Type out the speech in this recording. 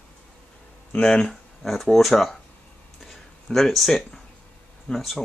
And then add water. Let it sit. And that's all.